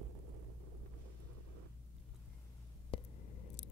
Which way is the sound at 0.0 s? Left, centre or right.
Right.